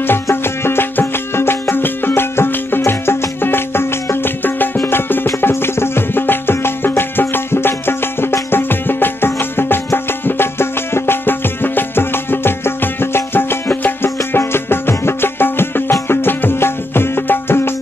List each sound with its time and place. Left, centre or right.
0.0 s music: left